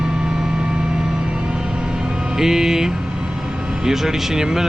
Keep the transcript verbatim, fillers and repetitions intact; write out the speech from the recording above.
I jeżeli się nie mylę,